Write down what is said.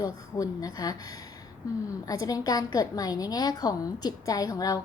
ตัวคุณนะคะ อาจจะเป็นการเกิดใหม่ในแง่ของจิตใจของเรา